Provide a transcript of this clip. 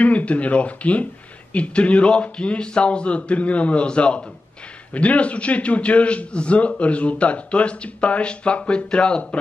Тренировки и тренировки само за да тренираме в залата. В един случай ти отиваш за резултати, т.е. ти правиш това, което трябва да